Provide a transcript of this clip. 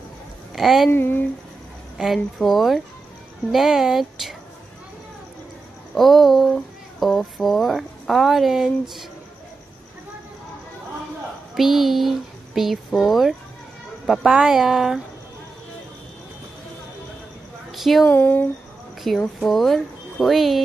N, N for net. O, O for orange. P, P for papaya. Q, Q for queen.